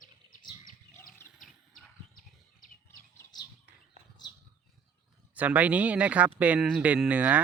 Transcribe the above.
ส่วนใบนี้นะครับเป็นเด่นเหนือ